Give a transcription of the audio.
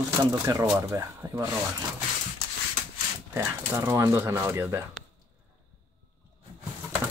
Buscando que robar, vea, ahí va a robar. Vea, está robando zanahorias, vea.